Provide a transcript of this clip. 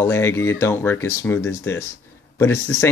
Laggy, it don't work as smooth as this. But it's the same.